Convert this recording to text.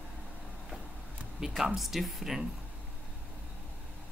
becomes different.